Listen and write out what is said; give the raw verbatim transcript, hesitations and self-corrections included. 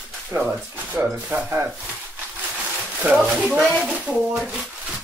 Hrvatski, gore, ha, ha. Otkid Legu torbi.